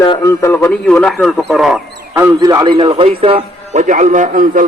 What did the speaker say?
أنت الغني ونحن الفقراء، أنزل علينا الغيث واجعل ما أنزل.